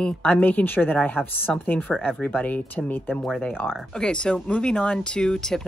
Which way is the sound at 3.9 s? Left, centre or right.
Left.